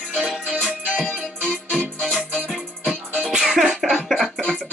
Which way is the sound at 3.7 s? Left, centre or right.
Centre.